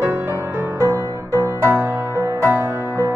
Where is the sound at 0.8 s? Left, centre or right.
Right.